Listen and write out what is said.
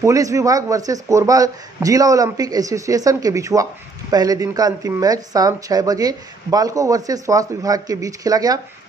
Police विभाग versus Korba जिला Olympic association के बीच हुआ। पहले दिन का अंतिम मैच शाम 6 बजे बालको वर्सेस स्वास्थ्य विभाग के बीच खेला गया।